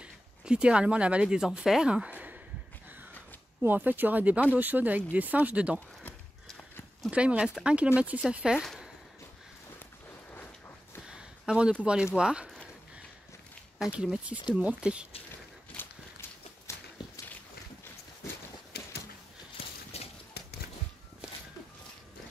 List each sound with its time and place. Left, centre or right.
0.0 s speech: centre
3.6 s speech: right
7.1 s speech: centre
11.1 s a sound: centre
11.8 s speech: centre
14.2 s speech: right
15.7 s walk: left
16.7 s walk: left